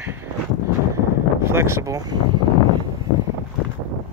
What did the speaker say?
Flexible.